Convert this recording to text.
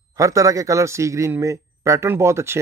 हर तरह के कलर सी ग्रीन में, पैटर्न बहुत अच्छे।